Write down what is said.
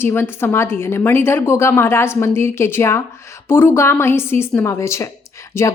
જીવંત સમાધિ અને મણિધર ગોગા મહારાજ મંદિર કે જ્યાં પૂરું ગામ અહીં શીશ નમાવે છે, જ્યાં.